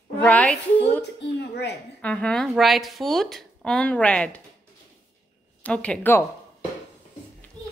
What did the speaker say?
Right foot in red. Right foot on red. Okay, go.